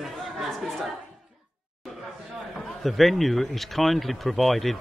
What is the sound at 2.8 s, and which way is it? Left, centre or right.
Speech, centre.